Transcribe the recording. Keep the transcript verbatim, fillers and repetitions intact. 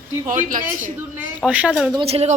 Hot লাগছে। অসাধারণ। তোমার ছেলে।